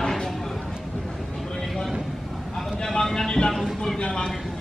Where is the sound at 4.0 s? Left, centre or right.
Left.